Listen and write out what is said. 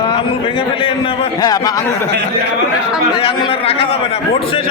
আঙুল ভেঙে ফেলে না আবার। হ্যাঁ, আঙুল। এই আঙুল আর রাখা যাবে না, ভোট শেষ।